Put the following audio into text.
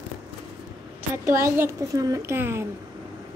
Satu aja kita selamatkan.